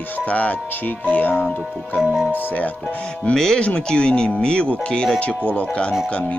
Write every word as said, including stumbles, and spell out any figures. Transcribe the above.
Está te guiando para o caminho certo, mesmo que o inimigo queira te colocar no caminho.